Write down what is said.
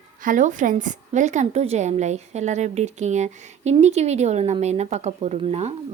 Hello friends, welcome to Jayam life. எல்லோரும் எப்படி இருக்கீங்க? இன்றைக்கி வீடியோவில் நம்ம என்ன பார்க்க போகிறோம்னா,